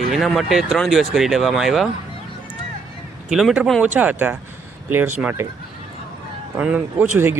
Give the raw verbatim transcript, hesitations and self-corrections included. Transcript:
એના માટે ત્રણ દિવસ કરી લેવામાં આવ્યા. કિલોમીટર પણ ઓછા હતા પ્લેયર્સ માટે, પણ ઓછું થઈ ગયું.